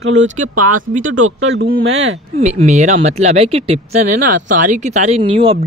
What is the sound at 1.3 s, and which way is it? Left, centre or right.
Speech, right.